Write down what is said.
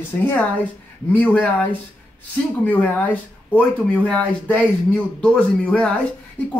R$100, R$1.000, R$5.000, R$8.000, 10 mil, R$12.000 e com